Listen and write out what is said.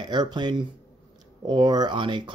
Airplane or on a